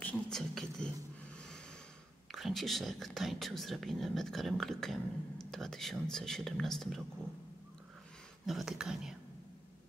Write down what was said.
Rocznicę, kiedy Franciszek tańczył z rabinem Edgarem Glückem w 2017 roku na Watykanie.